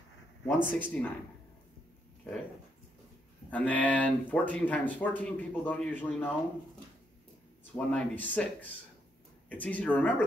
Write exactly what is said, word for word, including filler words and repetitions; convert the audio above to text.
one sixty-nine, okay? And then fourteen times fourteen, people don't usually know. It's one ninety-six. It's easy to remember.